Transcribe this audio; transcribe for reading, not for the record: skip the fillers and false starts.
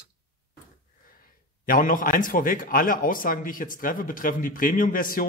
Ja, und noch eins vorweg, alle Aussagen, die ich jetzt treffe, betreffen die Premium-Version.